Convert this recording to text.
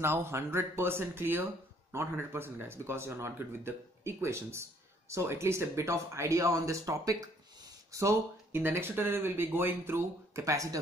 Now 100% clear, not 100% guys, because you're not good with the equations. So at least a bit of idea on this topic. So in the next tutorial we'll be going through capacitor.